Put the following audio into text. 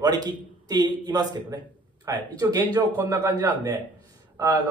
割り切っていますけどね。はい。一応現状こんな感じなんで、